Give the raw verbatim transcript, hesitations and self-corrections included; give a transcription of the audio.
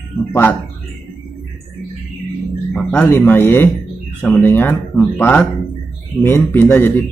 empat. Maka lima Y sama dengan empat min pindah jadi